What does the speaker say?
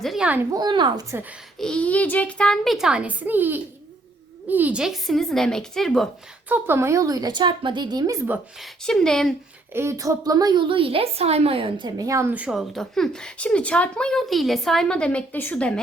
Yani bu 16 yiyecekten bir tanesini yiyeceksiniz demektir bu. Toplama yoluyla çarpma dediğimiz bu. Şimdi toplama yolu ile sayma yöntemi yanlış oldu. Şimdi çarpma yolu ile sayma demek de şu demek.